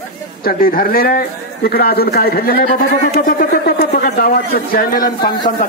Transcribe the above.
चड्डी धरलेलं आहे. इकडं अजून काय घडलेलं आहे बाबा बाबा बाबा बाबा बाबा. बघा डावाचं चॅनेल आणि पंचांचा.